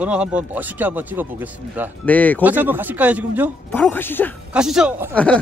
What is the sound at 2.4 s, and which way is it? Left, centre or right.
Speech, centre.